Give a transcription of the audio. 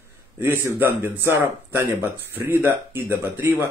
Йосиф Дан бен Сара, Таня бат Фрида, Ида бат Рива.